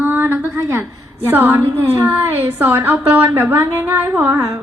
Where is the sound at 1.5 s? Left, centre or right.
Right.